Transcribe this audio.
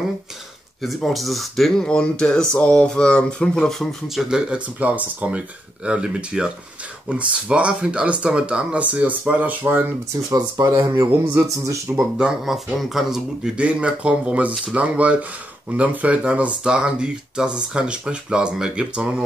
Hier sieht man auch dieses Ding und der ist auf 555 Exemplare ist das Comic limitiert. Und zwar fängt alles damit an, dass hier Spider-Schwein bzw. Spider-Ham hier rumsitzt und sich darüber Gedanken macht, warum keine so guten Ideen mehr kommen, warum er sich so langweilt. Und dann fällt ein, dass es daran liegt, dass es keine Sprechblasen mehr gibt, sondern nur